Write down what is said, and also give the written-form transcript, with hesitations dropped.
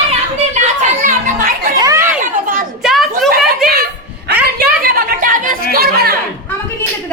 আপনি না ছাড়লে আমরা বাইর করে নিয়ে যাবো, বাল। Just look at this. আমরা নিয়ে যাবো, আমরা ডাইভোর্স করবো না। আমাকে নিয়ে যেতে।